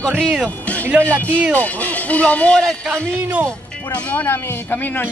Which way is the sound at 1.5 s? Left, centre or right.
Left.